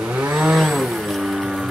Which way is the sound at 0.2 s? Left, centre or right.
Right.